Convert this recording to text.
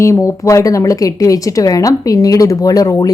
ഈ മോപ്പുമായിട്ട് നമ്മൾ കെട്ടി വെച്ചിട്ട് വേണം പിന്നീട് ഇതുപോലെ റോൾ.